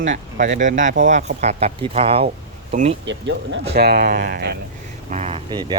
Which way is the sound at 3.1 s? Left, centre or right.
Right.